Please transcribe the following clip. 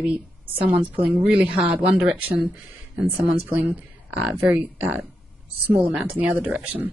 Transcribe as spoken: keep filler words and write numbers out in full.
Someone's pulling really hard one direction and someone's pulling a very uh, small amount in the other direction.